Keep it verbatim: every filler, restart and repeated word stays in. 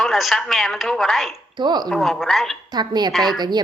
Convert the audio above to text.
ทรศัพท์แม่มันโทรบ่ได้ โทร โทรออกบ่ได้ ทักแม่ไปก็เงียบ.